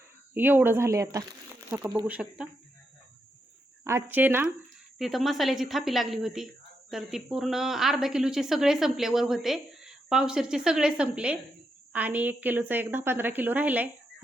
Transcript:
एवढं झाले आता. हो का, बघू शकता. आजचे ना तिथं मसाल्याची थापी लागली होती, तर ती पूर्ण अर्धा किलोचे सगळे संपले वर होते, पावशेरचे सगळे संपले आणि 1 किलोचा एक 10-15 किलो राहिला आहे.